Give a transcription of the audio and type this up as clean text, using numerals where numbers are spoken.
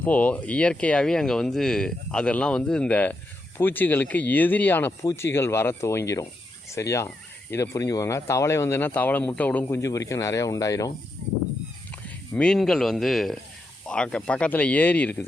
அப்போது இயற்கையாகவே அங்கே வந்து அதெல்லாம் வந்து இந்த பூச்சிகளுக்கு எதிரியான பூச்சிகள் வர துவங்கிரும். சரியா? இதை புரிஞ்சுக்கோங்க. தவளை வந்துன்னா தவளை முட்டை விடும், குஞ்சு பொரிக்கும், நிறையா உண்டாயிரும். மீன்கள் வந்து பக்கத்தில் ஏரி இருக்குது.